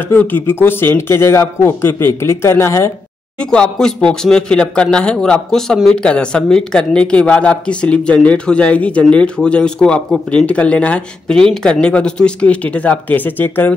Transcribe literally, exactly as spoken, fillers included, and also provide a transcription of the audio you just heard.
पे O T P को send किया जाएगा, आपको ओके पे क्लिक करना है। को आपको इस बॉक्स में फिलअप करना है और आपको सबमिट करना है। सबमिट करने के बाद आपकी स्लिप जनरेट हो जाएगी। जनरेट हो जाए उसको आपको प्रिंट कर लेना है। प्रिंट करने के बाद दोस्तों इसके स्टेटस आप कैसे चेक करें।